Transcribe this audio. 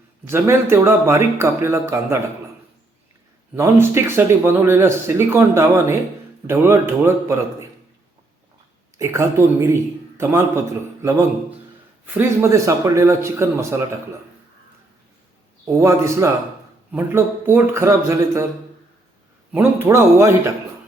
जमेल तेवढा बारीक कापलेला कांदा टाकला. नॉनस्टिकसाठी बनवलेल्या सिलिकॉन डावाने ढवळत ढवळत परतले. एखाद दोन मिरी, तमालपत्र, लवंग, फ्रीजमध्ये सापडलेला चिकन मसाला टाकला. ओवा दिसला, म्हटलं पोट खराब झाले तर, म्हणून थोडा ओवाही टाकला.